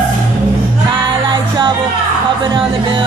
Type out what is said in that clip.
I like trouble, up and on the bill.